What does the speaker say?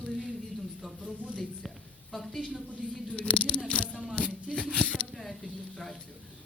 Відомства проводиться фактично під егідою людини, яка сама не тільки потрапляє під люстрацію,